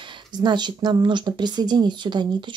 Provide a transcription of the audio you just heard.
Значит, нам нужно присоединить сюда ниточку.